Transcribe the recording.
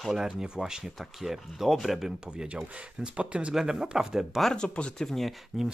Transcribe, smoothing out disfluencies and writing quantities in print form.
Cholernie właśnie takie dobre, bym powiedział. Więc pod tym względem naprawdę bardzo pozytywnie nim.